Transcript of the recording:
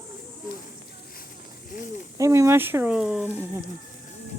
Ay, may mushroom.